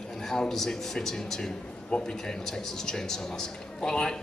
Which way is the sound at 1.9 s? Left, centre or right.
Left.